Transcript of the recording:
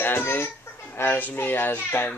Add me as Ben.